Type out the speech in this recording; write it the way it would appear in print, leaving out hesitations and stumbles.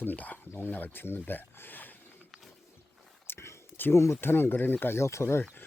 농약을 쳤는데 지금부터는 그러니까 요소를